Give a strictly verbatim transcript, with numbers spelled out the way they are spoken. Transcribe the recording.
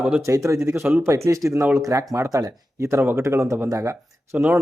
ಚೈತ್ರ ಇದ್ದಿದ್ದಕ್ಕೆ ಸ್ವಲ್ಪ ಅಟ್ಲೀಸ್ಟ್ ಇದನ್ನ ಅವಳು ಕ್ರ್ಯಾಕ್ ಮಾಡ್ತಾಳೆ ಈ ಥರ ಒಗಟುಗಳು ಅಂತ ಬಂದಾಗ. ಸೊ ನೋಡೋಣ.